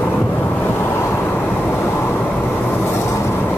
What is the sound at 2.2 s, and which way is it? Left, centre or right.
Vehicle, left.